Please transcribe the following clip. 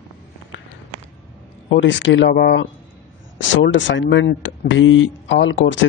और इसके अलावा सोल्ड असाइनमेंट भी ऑल कोर्सेज।